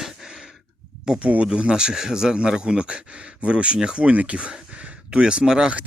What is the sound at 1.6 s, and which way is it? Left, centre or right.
A man's voice, right.